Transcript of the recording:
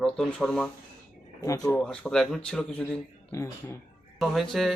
রতন শর্মা, ও তো হাসপাতালে অ্যাডমিট ছিল কিছুদিন। হুম হুম। হয়েছে।